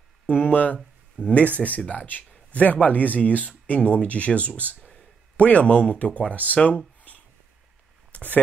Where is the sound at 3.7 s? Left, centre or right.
Left.